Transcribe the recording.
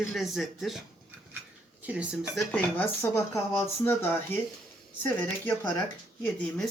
Lezzettir. Kilisimizde peyvaz. Sabah kahvaltısında dahi severek yaparak yediğimiz.